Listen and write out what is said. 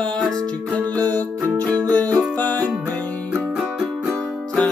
Fast you can look and you will find me.